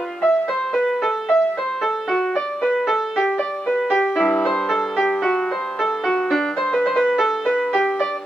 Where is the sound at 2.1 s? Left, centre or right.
Centre.